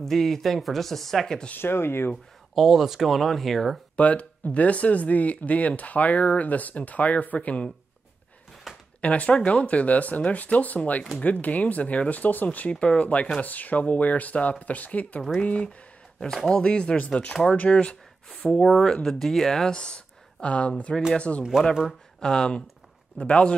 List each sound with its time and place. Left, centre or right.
0.0 s speech: centre
1.6 s speech: left
2.5 s speech: centre
3.9 s speech: left
8.7 s a sound: centre
9.0 s speech: left
12.7 s speech: left; by 19.7 s centre
19.7 s speech: centre